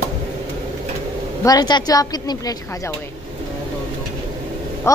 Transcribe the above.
भरत चाचू, आप कितनी प्लेट खा जाओगे?